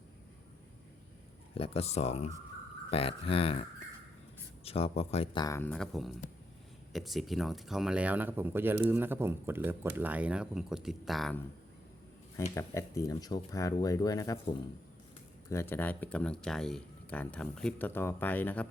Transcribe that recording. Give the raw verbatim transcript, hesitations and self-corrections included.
และก็ สอง แปด ห้า ชอบก็ค่อยตามนะครับผม FC พี่น้องที่เข้ามาแล้วนะครับผมก็อย่าลืมนะครับผมกด love กดไลค์นะครับผมกดติดตาม ให้กับแอดตีนำโชคพารวยด้วยนะครับผม เพื่อจะได้เป็นกำลังใจในการทำคลิปต่อๆไปนะครับ